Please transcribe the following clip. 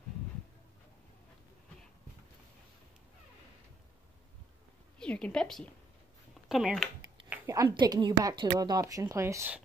He's drinking Pepsi. Come here. I'm taking you back to the adoption place.